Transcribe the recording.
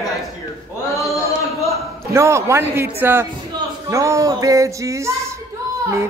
No, one pizza, no veggies, meat.